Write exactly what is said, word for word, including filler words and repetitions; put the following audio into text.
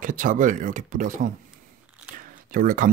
케찹을 이렇게 뿌려서, 제가 원래 감